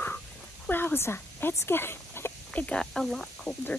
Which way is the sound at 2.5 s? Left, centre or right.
Centre.